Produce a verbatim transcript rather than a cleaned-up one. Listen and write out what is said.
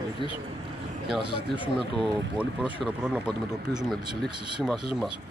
Για να συζητήσουμε το πολύ πρόσχερο πρόβλημα που αντιμετωπίζουμε της λήξης της σύμβασής μας.